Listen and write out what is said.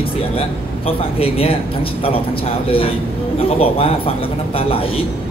เสียงแล้วเขาฟังเพลงนี้ทั้งตลอดทั้งเช้าเลย แล้วเขาบอกว่าฟังแล้วก็น้ำตาไหล